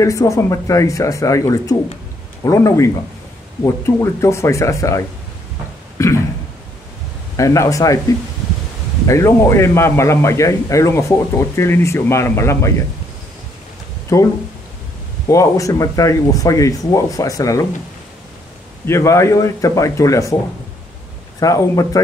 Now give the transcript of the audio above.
Le suafa matai Saasaai o le tuu. O lona uiga, ua tuu le tofa i Saasaai, ae na o Saepipi. Ailoga o e malamalama i ai, ailoga foi o toatele nisi o malamalama i ai. Tolu, o au o se matai ua fai ai fua au faasalalauga. Ia vaai oe tamai Toleafoa. Sa ou matai.